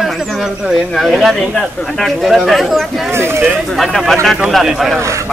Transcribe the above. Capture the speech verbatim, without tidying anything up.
ఏం కాదు, ఏం కాదు. అంటే పంట పంట ఉండాలి.